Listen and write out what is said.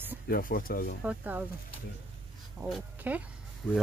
Yeah, 4,000. 4,000. Yeah. Okay. We